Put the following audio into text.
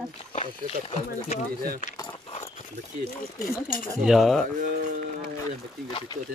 Yog.